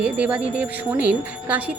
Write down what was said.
দেবাদিদেব শোনেন কাশী।